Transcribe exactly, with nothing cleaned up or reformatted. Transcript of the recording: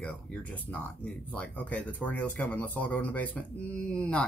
Go. You're just not. It's like, okay, the tornado's coming. Let's all go in the basement. Not.